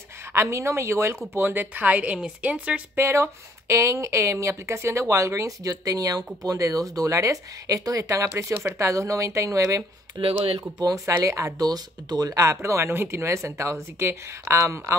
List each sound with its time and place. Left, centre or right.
0.3 s speech: right
1.3 s a woman's voice: right
3.0 s speech: right
10.8 s speech: right